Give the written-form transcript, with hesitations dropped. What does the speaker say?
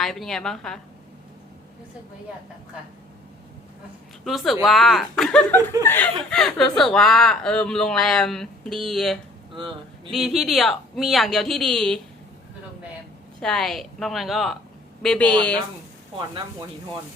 เป็นยังไงบ้างคะ รู้สึกว่าอยากกลับค่ะ รู้สึกว่า โรงแรมดี เออ ดีที่เดียว มีอย่างเดียวที่ดี คือโรงแรม ใช่ นอกนั้นก็เบเบ หอนน้ำหอนน้ำหัวหินหอน